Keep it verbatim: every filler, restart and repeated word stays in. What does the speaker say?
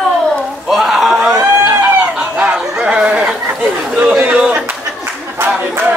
Wow! Happy birthday to you. Happy birthday.